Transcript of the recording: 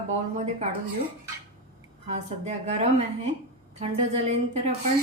बाउलमध्ये काढून घेऊ. हा सध्या गरम आहे, थंड झाल्यानंतर आपण.